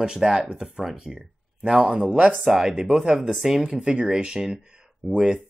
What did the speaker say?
Much that with the front here. Now on the left side, they both have the same configuration with